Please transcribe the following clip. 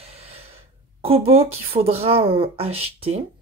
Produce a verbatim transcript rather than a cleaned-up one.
Kobo qu'il faudra euh, acheter.